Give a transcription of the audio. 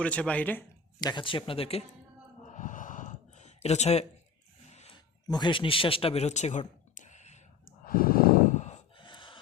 করেছে বাইরে, দেখাচ্ছি আপনাদেরকে। এটা হচ্ছে মুখের নিঃশ্বাসটা বের হচ্ছে ঘর।